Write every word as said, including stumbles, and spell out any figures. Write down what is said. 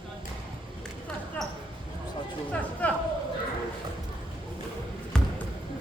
십사 초.